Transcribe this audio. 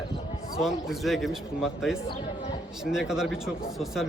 Son düzlüğe girmiş bulunmaktayız. Şimdiye kadar birçok sosyal